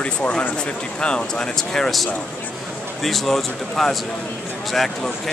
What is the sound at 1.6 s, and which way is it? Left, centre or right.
Speech, centre.